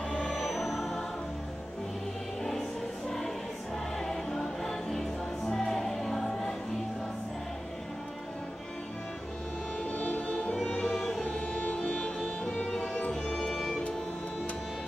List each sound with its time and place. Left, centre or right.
0.1 s music: centre
4.0 s music: centre
9.8 s music: left
10.8 s music: centre
11.2 s music: left; by 13.8 s centre